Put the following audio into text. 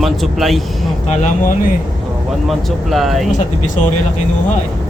Month supply. Oh, kala mo ano eh. Oh, 1 month supply. Ano, sa Divisoria lang kinuha eh.